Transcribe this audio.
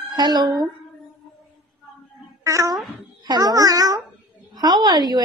Hello. Hello. How are you?